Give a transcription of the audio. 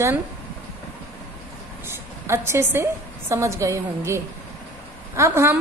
अच्छे से समझ गए होंगे। अब हम।